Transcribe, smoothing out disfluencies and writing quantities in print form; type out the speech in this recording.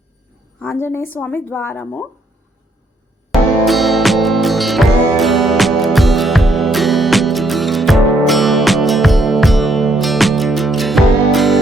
ఆంజనేయ స్వామి ద్వారము.